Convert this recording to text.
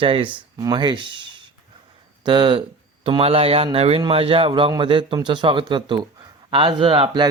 40 महेश. तर तुम्हाला या नवीन माझ्या व्लॉगमध्ये तुमचं स्वागत करतो. आज आपल्या.